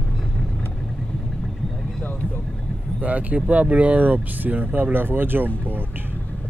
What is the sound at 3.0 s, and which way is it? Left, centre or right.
Speech, right.